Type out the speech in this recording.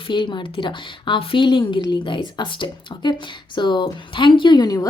Feel ಮಾಡ್ತೀರಾ, ಆ feeling ಇರಲಿ ಗೈಸ್, ಅಷ್ಟೇ. Okay, so thank you, universe.